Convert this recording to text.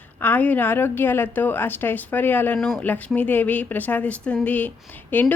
ఆయురారోగ్యాలతో అష్టైశ్వర్యాలను లక్ష్మీదేవి ప్రసాదిస్తుంది. ఎండు.